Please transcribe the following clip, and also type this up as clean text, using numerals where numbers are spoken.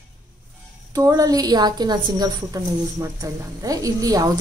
ತೋಳಲ್ಲಿ ಯಾಕೆ ನಾನು single ಫುಟನ್ನು use ಮಾಡ್ತಾ ಇಲ್ಲ ಅಂದರೆ ಇಲ್ಲಿ ಯಾವುದೇ